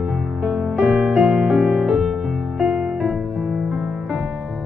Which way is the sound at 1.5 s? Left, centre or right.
Centre.